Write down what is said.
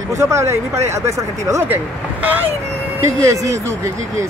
Un saludo para Vladimir Paredes, beso argentino. Duken. ¿Qué quiere decir Duque? ¿Qué quiere